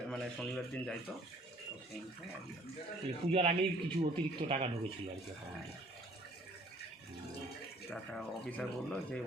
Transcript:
মানে শনিবার দিন যাই তো সেই অনুসারে। মানে পূজার আগেই কিছু অতিরিক্ত টাকা ঢুকেছিল আর কি অ্যাকাউন্টে। টাকা অফিসার বললো যে।